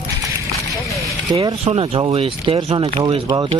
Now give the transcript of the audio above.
1326, 1326 ભાવ થયો.